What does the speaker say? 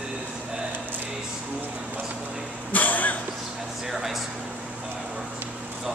Is at a school in West Philly, at Sayre High School. I worked. Was